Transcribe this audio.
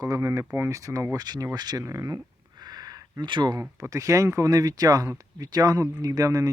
Коли вони не повністю навощені вощиною. Ну, нічого, потихеньку вони відтягнуть. Відтягнуть, ніде вони не.